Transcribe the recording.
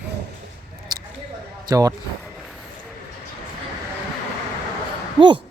จอด วู้